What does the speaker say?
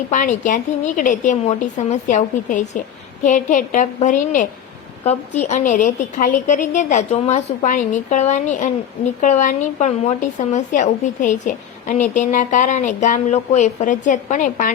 પાણી ક્યાંથી નીકળે તે મોટી સમસ્યા ઊભી થઈ છે. ઠેર ઠેર ટ્રક ભરીને કપચી અને રેતી ખાલી કરી દેતા ચોમાસું પાણી નીકળવાની પણ મોટી સમસ્યા ઊભી થઈ છે અને તેના કારણે ગામ લોકોએ ફરજિયાતપણે પાણી.